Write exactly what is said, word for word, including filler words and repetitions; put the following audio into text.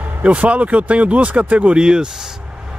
Eu falo que eu tenho duas categorias.